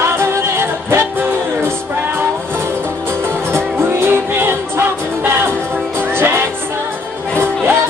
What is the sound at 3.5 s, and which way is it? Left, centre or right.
Music, right.